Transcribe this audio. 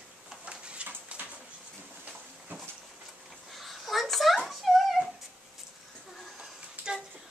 One side.